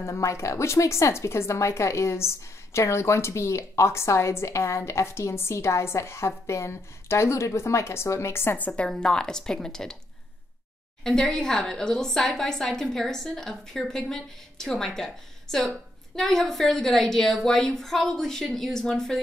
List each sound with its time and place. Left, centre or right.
0.0 s a woman's voice: left
8.5 s a woman's voice: centre
9.0 s a woman's voice: centre
11.1 s a woman's voice: centre